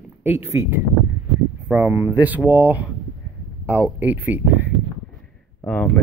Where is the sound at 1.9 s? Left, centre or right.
Right.